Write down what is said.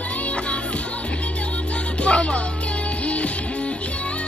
Mama.